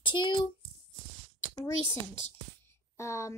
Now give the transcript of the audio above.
Two recent.